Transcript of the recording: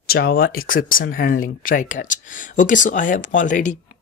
Java exception handling, try catch. Okay, so I have already